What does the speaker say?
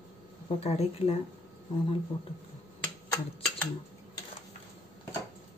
இப்போ கிடைக்கல, அதனால் போட்டு கிடச்சிச்சுங்க.